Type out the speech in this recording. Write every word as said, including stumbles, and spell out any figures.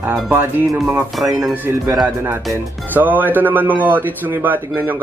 ah, body ng mga fry ng Silverado natin. So ito naman mga otits yung iba, tignan nyo.